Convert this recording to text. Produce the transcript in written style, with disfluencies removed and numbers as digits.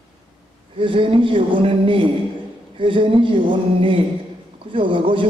平成25年に区長が50